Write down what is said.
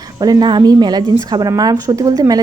বলে না আমি মেলার জিনিস খাবো না। মা সত্যি বলতে মেলা।